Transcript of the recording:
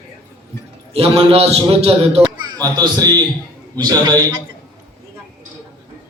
या मंडळात शुभेच्छा देतो. मातोश्री उषाताई.